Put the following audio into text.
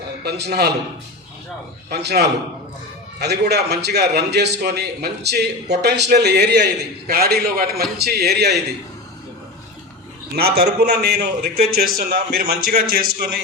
Function hall అది కూడా మంచిగా రన్ చేసుకొని, మంచి పొటెన్షియల్ ఏరియా ఇది. ప్యాడీలో కానీ మంచి ఏరియా ఇది. నా తరపున నేను రిక్వెస్ట్ చేస్తున్నా, మీరు మంచిగా చేసుకొని.